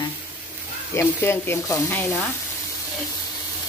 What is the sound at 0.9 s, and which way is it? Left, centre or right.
Speech, left.